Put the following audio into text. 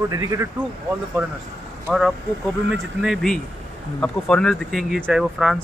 Dedicated to all the foreigners. और आपको Kobe में जितने भी आपको फॉरेनर्स दिखेंगे, चाहे वो फ्रांस।